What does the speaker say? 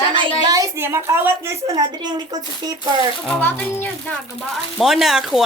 Ay guys, di makawat guys, wala diri ang likod sa zipper. Kawatan niya na gabaan. Mo na ako.